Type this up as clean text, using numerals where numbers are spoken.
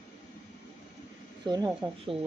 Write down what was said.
0660